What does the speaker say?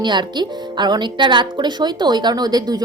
আর কি। আর অনেকটা রাত করে শোই তো, ওই কারণে ওদের দুজন।